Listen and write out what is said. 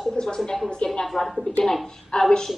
Because what Thandeka was getting at right at the beginning, where she